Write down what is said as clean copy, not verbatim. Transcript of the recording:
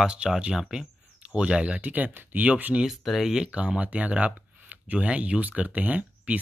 Charge यहाँ पे हो जाएगा, ठीक है। तो ये ऑप्शन इस तरह ये काम आते हैं अगर आप जो है यूज़ करते हैं।